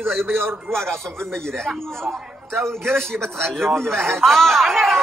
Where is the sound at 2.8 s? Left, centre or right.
Right.